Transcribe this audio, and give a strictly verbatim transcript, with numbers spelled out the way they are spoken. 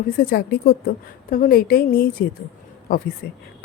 অফিসে চাকরি করতো তখন এইটাই নিয়েই যেত অফিসে।